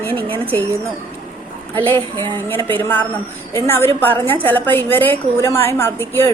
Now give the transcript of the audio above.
അനിയൻ ഇങ്ങനെ ചെയ്യുന്നു അല്ലേ, ഇങ്ങനെ പെരുമാറണം എന്ന് അവർ പറഞ്ഞാൽ ചിലപ്പോൾ ഇവരെ ക്രൂരമായി മർദ്ദിക്കുകയോ.